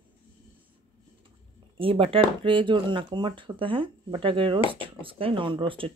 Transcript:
ये butter grey जो नकुमट होता है, butter grey roast, उसका ही नॉन रोस्टेड।